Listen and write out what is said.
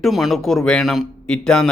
8 മണിക്കൂർ വേണം.